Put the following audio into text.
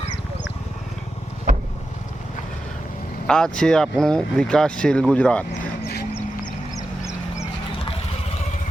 આ છે આપણું વિકાસશીલ ગુજરાત.